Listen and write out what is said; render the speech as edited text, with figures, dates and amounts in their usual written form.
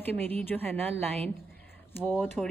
कि मेरी जो है ना लाइन वो थोड़ी।